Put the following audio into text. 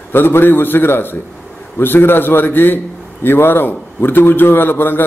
తదుపరి వృశ్చిక రాశి. వృశ్చిక రాశి వారికి ఈ వారం వృత్తి ఉద్యోగాల పరంగా